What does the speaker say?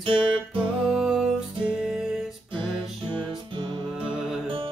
Interposed his precious blood.